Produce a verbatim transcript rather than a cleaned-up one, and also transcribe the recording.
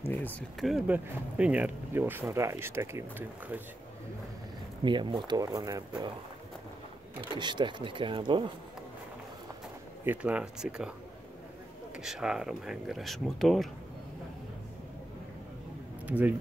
Nézzük körbe, mindjárt gyorsan rá is tekintünk, hogy milyen motor van ebbe a, a kis technikába. Itt látszik a kis háromhengeres motor. Ez egy